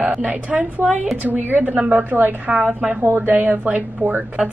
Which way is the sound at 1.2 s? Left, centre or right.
Right.